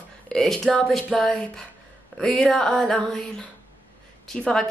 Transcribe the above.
Ich glaube, ich bleib wieder allein. Tieferer.